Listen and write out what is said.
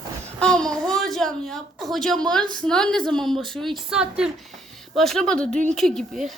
Ama hocam ya. Hocam bu arada sınav ne zaman başlıyor? 2 saattir başlamadı dünkü gibi.